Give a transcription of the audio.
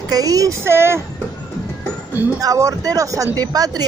Que hice, aborteros antipatria.